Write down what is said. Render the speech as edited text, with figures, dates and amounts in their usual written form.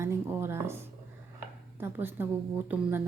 Aning oras. Tapos nagugutom na.